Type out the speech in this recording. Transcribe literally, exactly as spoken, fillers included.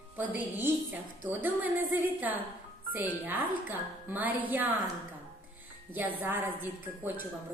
Подивіться, хто до мене завітав. Це лялька Мар'янка. Я зараз, дітки, хочу вам.